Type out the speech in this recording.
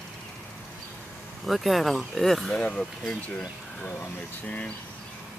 Look at them. Ugh. They have a pincher on their chin.